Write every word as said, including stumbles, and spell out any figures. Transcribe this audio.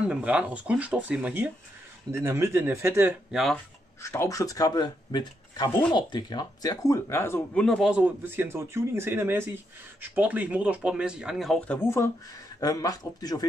Membran aus Kunststoff, sehen wir hier. Und in der Mitte eine fette, ja, Staubschutzkappe mit Carbonoptik, ja, sehr cool. Ja, also wunderbar, so ein bisschen so Tuning-Szene mäßig, sportlich, motorsportmäßig angehauchter Woofer, ähm, macht optisch auf jeden